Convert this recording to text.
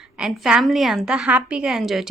And family అంతా హ్యాపీగా enjoy.